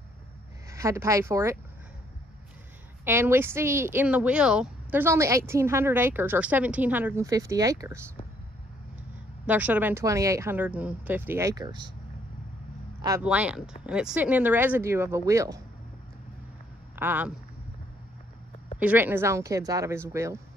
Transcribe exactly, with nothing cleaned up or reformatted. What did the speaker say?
Had to pay for it. And we see in the will, there's only eighteen hundred acres or seventeen hundred fifty acres. There should have been twenty-eight hundred fifty acres of land. And it's sitting in the residue of a will. Um, he's written his own kids out of his will.